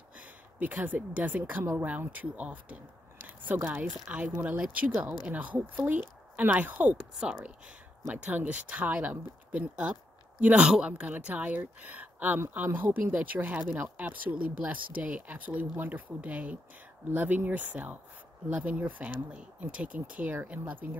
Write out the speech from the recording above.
because it doesn't come around too often. So guys, I want to let you go, and I hope, sorry, my tongue is tied. I've been up, I'm kind of tired. I'm hoping that you're having an absolutely blessed day, absolutely wonderful day, loving yourself, loving your family, and taking care and loving your